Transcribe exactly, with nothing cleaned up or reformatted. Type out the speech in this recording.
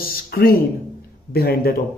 Screen behind that.